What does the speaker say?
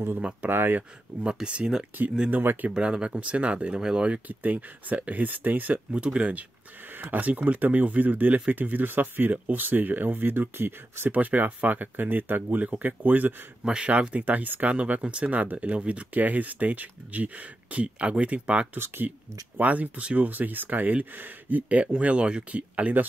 Numa praia, uma piscina, que não vai quebrar, não vai acontecer nada. Ele é um relógio que tem resistência muito grande. Assim como ele também, o vidro dele é feito em vidro safira, ou seja, é um vidro que você pode pegar faca, caneta, agulha, qualquer coisa, uma chave, tentar riscar, não vai acontecer nada. Ele é um vidro que é resistente, que aguenta impactos, que quase impossível você riscar ele. E é um relógio que, além da